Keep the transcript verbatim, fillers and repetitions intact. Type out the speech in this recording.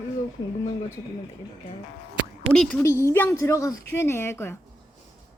궁금한 거 적으면 되겠다. 우리 둘이 입양 들어가서 큐 앤 에이 할 거야.